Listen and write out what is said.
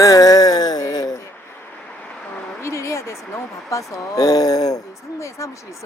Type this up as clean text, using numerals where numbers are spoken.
예. 일을 해야 돼서 너무 바빠서 예. 상무의 사무실 있어.